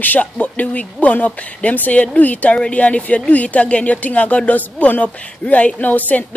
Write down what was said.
Shot, but the wig burn up. Dem seh yuh do it already, and if yuh do it again, yuh ting a go just burn up. Right now, Saint